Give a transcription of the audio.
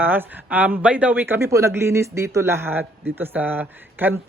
By the way, kami po naglinis dito lahat, dito sa canteen.